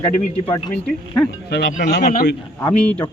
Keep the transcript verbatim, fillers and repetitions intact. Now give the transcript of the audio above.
Academic ডিপার্টমেন্টে। হ্যাঁ। Sir, আপনার নাম আর পরি- আমি ডক্টর।